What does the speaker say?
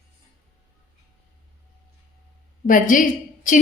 Bajji.